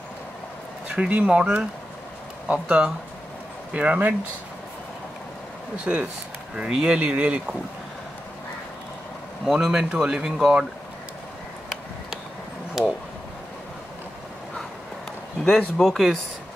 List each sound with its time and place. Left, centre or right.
0.8 s speech: right
5.9 s speech: right
9.4 s speech: centre
12.8 s speech: centre
15.4 s speech: centre